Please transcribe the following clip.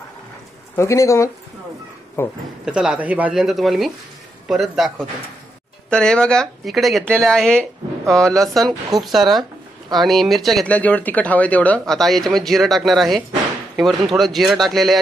हो की नाही कोमल? हो. तर चला आता हे भाजल्यानंतर तुम्हाला मी परत दाखवतो. तर हे बघा इकडे घेतलेले आहे लसण खूप सारा आणि मिरच्या घेतल्या जेवढं तिखट हवं आहे तेवढं. आता याच्यामध्ये जिरं टाकणार आहे मी, वरतून थोडं जिरं टाकलेलं आहे.